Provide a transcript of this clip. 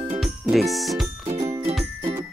This.